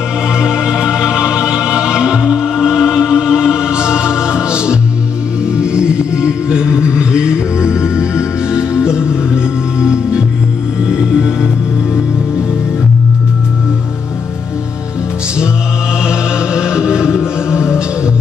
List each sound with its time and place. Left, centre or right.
0.4 s music: centre
16.1 s music: centre